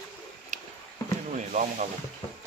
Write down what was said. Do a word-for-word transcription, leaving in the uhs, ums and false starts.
เมนูนี่ลองมั้งครับผม